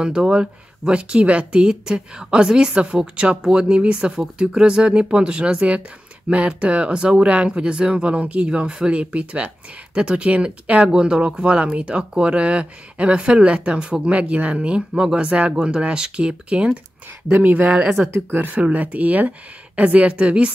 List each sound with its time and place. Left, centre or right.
0.0 s speech: centre
17.3 s speech: right